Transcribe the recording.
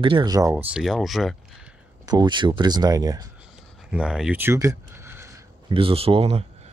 Грех жаловаться, я уже получил признание на YouTube, безусловно.